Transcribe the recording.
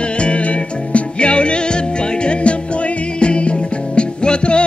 ያው ልብ አይደለም ወይ ወትሮ?